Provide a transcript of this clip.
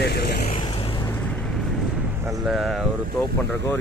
இருக்குதுங்க. நல்ல ஒரு தோப்பு பண்ணுறக்கோ ஒரு.